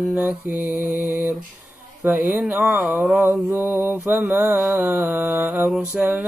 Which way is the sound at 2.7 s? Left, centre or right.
Right.